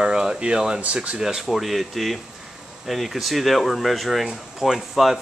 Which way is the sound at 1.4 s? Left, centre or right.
Centre.